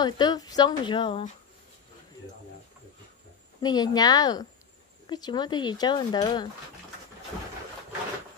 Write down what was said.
Tôi xong rồi. Nên nhà nhà cứ chỉ muốn tôi gì cho anh đỡ.